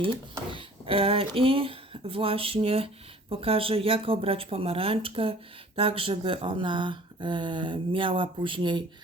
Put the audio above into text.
I właśnie pokażę, jak obrać pomarańczkę, tak żeby ona miała później.